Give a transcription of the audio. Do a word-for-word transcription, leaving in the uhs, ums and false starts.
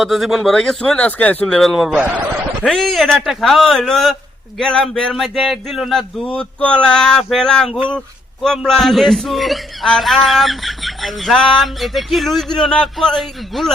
তো জীবন ভরা গেছুন, আজকে আইসুন লেভেল মারবা। এই এটা একটা খাওয়া হইলো, গেলাম বের মধ্যে দিল না দুধ, কলা, আপেল, আঙ্গুর, কমলা, লেচু আর আম আর জাম, এটা কি লুই দিল না গুলা।